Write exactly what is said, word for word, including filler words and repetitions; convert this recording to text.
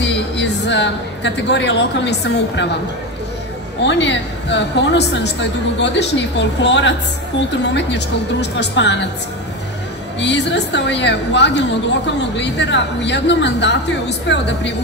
Iz kategorije lokalnih samouprava. On je ponosan što je dugogodišnji folklorac Kulturno-umetničkog društva Španac i izrastao je u agilnog lokalnog lidera. U jednom mandatu je uspeo da privuče